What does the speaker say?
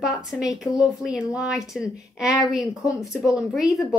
Back to make her lovely and light and airy and comfortable and breathable.